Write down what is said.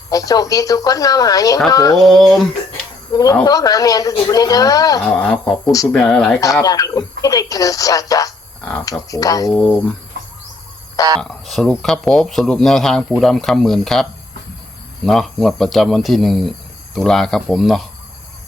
ให้โชคดีทุกคนเนาะ มหาเฮง ครับ เนาะ ผม อย่าลืมโทรหาแม่ดูๆ นี่เด้อ เอา ขอบคุณคุณแม่หลายๆ ครับ จ้ะ ที่ได้กิน จ้ะ จ้ะ เอาครับผม จ้ะ สรุปครับผม สรุปแนวทางปู่ดำคำหมื่นครับ เนาะ งวดประจำวันที่ 1 ตุลาครับผมเนาะ